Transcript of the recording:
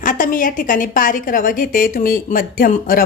आता मी या ठिकाणी बारीक रवा घेते, तुम्ही मध्यम रवा.